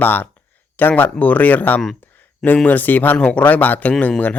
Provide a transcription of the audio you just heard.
บาท จังหวัดบุรีรัมย์ 14,600 บาทถึง